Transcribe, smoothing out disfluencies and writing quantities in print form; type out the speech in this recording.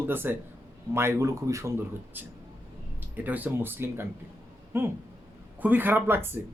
বলতেছে মাইগুলো খুবই সুন্দর হচ্ছে। এটা হচ্ছে মুসলিম কান্ট্রি। খুবই খারাপ লাগছে।